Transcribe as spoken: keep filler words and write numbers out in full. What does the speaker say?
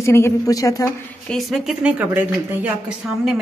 किसी ने ये भी पूछा था कि इसमें कितने कपड़े धुलते हैं, ये आपके सामने।